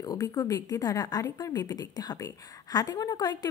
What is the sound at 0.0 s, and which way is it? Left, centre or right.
A woman's voice, left.